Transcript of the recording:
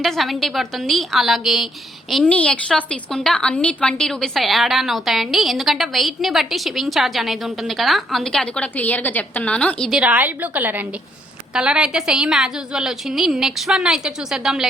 70 పడుతుంది. అలాగే ఎన్ని ఎక్స్ట్రాస్ తీసుకుంటే అన్ని 20 rupees add on అవుతాయండి. ఎందుకంటే వెయిట్ని బట్టి షిప్పింగ్ ఛార్జ్ అనేది ఉంటుంది కదా, అందుకే అది కూడా క్లియర్గా చెప్తున్నాను. ఇది royal blue colour అండి. కలర్ అయితే same as usual వచ్చింది. నెక్స్ట్ వన్ అయితే చూసేద్దాం.